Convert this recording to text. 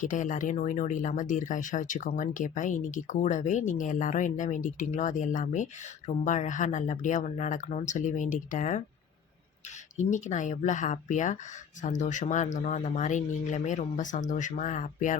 கிட்ட எல்லாரையும் நோய் நொடி இல்லாமல் தீர்காயுஷாக வச்சுக்கோங்கன்னு கேட்பேன். இன்றைக்கி கூடவே நீங்கள் எல்லாரும் என்ன வேண்டிக்கிட்டீங்களோ அது எல்லாமே ரொம்ப அழகாக நல்லபடியாக நடக்கணும்னு சொல்லி வேண்டிக்கிட்டேன். இன்றைக்கி நான் எவ்வளோ ஹாப்பியாக சந்தோஷமாக இருந்தேனோ அந்த மாதிரி நீங்களுமே ரொம்ப சந்தோஷமாக ஹாப்பியாக.